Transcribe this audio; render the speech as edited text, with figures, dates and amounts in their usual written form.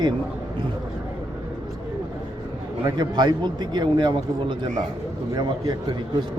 ওনাকে ভাই বলতে গিয়ে উনি আমাকে বললো যে না, তুমি আমাকে একটা রিকোয়েস্ট।